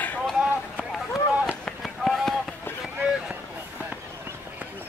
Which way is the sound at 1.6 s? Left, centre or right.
Centre.